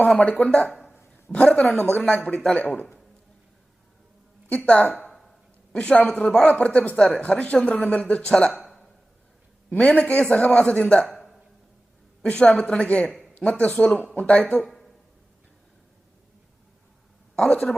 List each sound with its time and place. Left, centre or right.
0.2 s speech: left; by 2.6 s centre
4.4 s a woman's voice: left
9.7 s speech: left
11.1 s a sound: centre
12.2 s speech: left
13.1 s a sound: centre
13.4 s speech: left
14.6 s a sound: centre
17.3 s speech: centre